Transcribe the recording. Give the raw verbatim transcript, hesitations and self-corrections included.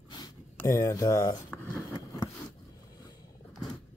And uh,